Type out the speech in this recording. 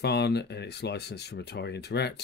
Fun, and it's licensed from Atari Interact.